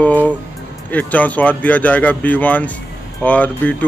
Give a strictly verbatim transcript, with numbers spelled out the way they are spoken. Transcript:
एक चांस और दिया जाएगा बी वन और बी टू।